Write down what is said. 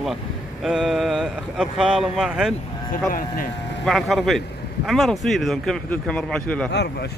الله. ارخال ومعهن خرفان اثنين. معهن خروفين. اعمار صغيرة ذول، كم حدود كم؟ 4 شهور؟ 4.